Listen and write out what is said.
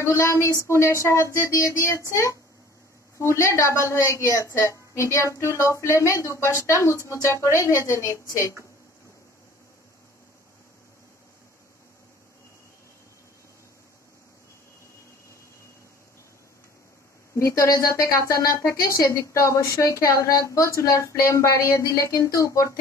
গুলো আমি স্পুনের সাহায্যে দিয়ে দিয়েছি, ফুলে ডাবল হয়ে গিয়েছে। Medium to low ফ্লেমে দুপাশটা মুচমুচা করে ভেজে নিচ্ছি। ভিতরে যাতে কাঁচা না থাকে সেদিকটা অবশ্যই খেয়াল রাখবো। চুলার ফ্লেম বাড়িয়ে দিলে কিন্তু উপর